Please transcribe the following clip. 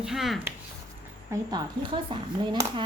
ค่ะ ไปต่อที่ข้อ 3 เลยนะคะ